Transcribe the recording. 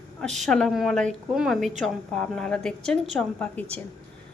আসসালামু আলাইকুম, আমি চম্পা, আপনারা দেখছেন চম্পা কিচেন।